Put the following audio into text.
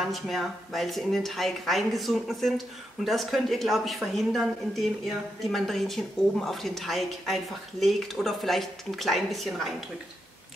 Nicht mehr, weil sie in den Teig reingesunken sind. Und das könnt ihr, glaube ich, verhindern, indem ihr die Mandarinchen oben auf den Teig einfach legt oder vielleicht ein klein bisschen reindrückt.